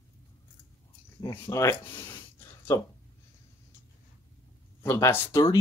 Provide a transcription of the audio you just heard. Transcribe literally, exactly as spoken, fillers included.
All right. So, for the past thirty.